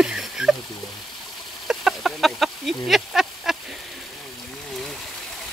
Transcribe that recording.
Yeah.